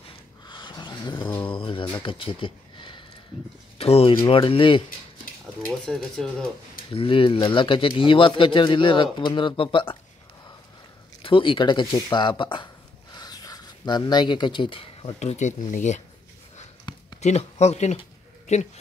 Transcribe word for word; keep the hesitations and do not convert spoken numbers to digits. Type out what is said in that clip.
ಓ, ಇದೆಲ್ಲ ಕಚ್ಚೈತಿ. ಥೂ, ಇಲ್ಲಿ ನೋಡಿಲ್ಲಿ. ಅದು ಓಸೆ ಕಚ್ಚಿರೋದು. ಇಲ್ಲಿ ಇಲ್ಲೆಲ್ಲ ಕಚ್ಚೈತಿ. ಇವತ್ತು ಕಚ್ಚಿರೋದು, ಇಲ್ಲಿ ರಕ್ತ ಬಂದಿರೋದು ಪಾಪ. ಥೂ, ಈ ಕಡೆ ಕಚ್ಚೈತಿ ಪಾಪ. ನನ್ನಾಗೆ ಕಚ್ಚೈತಿ, ಹೊಟ್ಟೆ ಐತಿ ನಿನಗೆ. ತಿನ್ನು, ಹೋಗಿ ತಿನ್ನು ತಿನ್ನು.